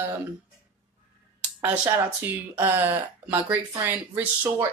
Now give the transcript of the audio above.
Shout out to my great friend Rich Short.